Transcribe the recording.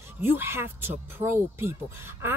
You have to probe people.